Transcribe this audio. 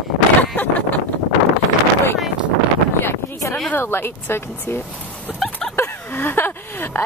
Wait, yeah, can you get under the light so I can see it?